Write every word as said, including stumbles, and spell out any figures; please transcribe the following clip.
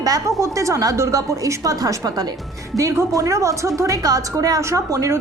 ব্যাপক উত্তেজনা দুর্গাপুর ইস্পাত হাসপাতালে। দীর্ঘ পনেরো বছর ধরে কাজ করে আসা পনেরো।